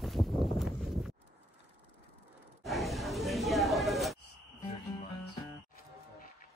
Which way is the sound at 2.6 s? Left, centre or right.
Centre.